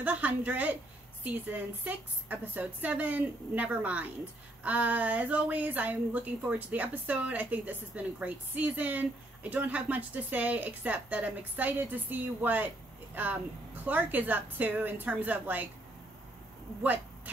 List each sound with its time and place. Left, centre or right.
0.0 s a woman's voice: centre